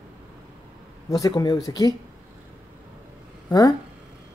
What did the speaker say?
Você comeu isso aqui? Hã?